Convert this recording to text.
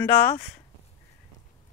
Off.